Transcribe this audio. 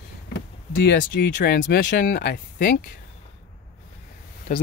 DSG transmission, I think. Doesn't